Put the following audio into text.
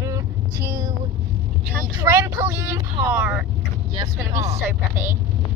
To the trampoline park. Yes, it's gonna be so preppy.